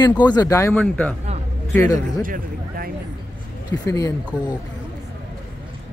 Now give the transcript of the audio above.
And Co is a diamond trader, is it? Jewelry, diamond. Tiffany and Co. Okay.